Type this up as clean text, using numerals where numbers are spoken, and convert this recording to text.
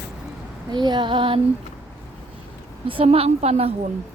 Ayan. Masama ang panahon.